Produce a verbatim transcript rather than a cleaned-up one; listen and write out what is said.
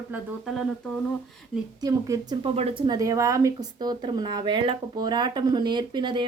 దూతలతోనూ నిత్యము కీర్తింపబడుచున్న దేవా, మీకు స్తోత్రము. నా వేళ్లకు పోరాటమును నేర్పిన దేవా.